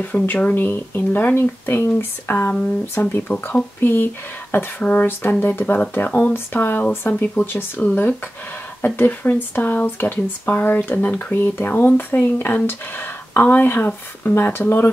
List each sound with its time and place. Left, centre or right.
0.0 s speech: left